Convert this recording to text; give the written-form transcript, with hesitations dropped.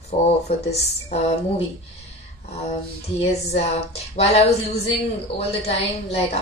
For this movie. He is, while I was losing all the time, like.